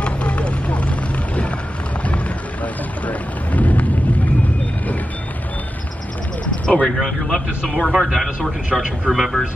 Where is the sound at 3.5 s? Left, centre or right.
Left.